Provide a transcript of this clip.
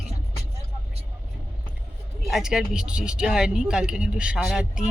আজকে আর বৃষ্টি টিষ্টি হয়নি, কালকে কিন্তু সারা দিন।